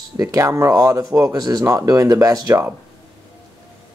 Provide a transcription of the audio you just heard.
The camera autofocus is not doing the best job.